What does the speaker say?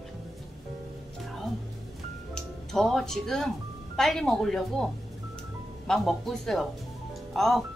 저 지금 빨리 먹으려고 막 먹고 있어요. 아우.